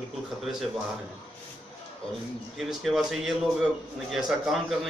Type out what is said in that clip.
बिल्कुल खतरे से बाहर हैं। और फिर इसके बाद से ये लोग ऐसा काम करने।